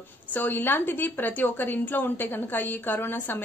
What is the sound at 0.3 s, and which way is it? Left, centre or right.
A woman's voice, left.